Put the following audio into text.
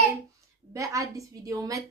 በአዲስ ቪዲዮ።